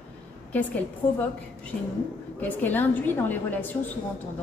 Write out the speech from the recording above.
Qu'est-ce qu'elle provoque chez nous? Qu'est-ce qu'elle induit dans les relations sous-entendantes?